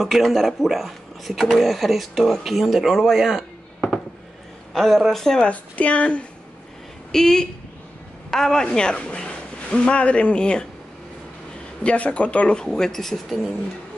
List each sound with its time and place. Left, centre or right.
0.0 s speech: centre
4.7 s speech: centre
5.5 s speech: left
7.1 s a man's voice: centre
11.8 s speech: left
12.5 s speech: centre